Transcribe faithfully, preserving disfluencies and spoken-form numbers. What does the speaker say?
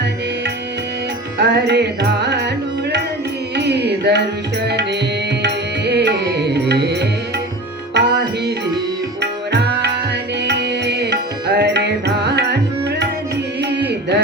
अरे धानुळली दर्शने, पाहिली पुराणे, अरे धानुळली.